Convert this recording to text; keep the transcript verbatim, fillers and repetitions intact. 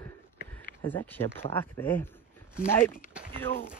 There's actually a plaque there. Maybe.